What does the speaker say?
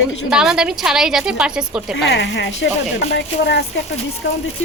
দামাদামি ছাড়াই যাতে পারচেজ করতে পারে। হ্যাঁ, সেটা আমরা একেবারে আজকে একটা ডিসকাউন্ট দিচ্ছি।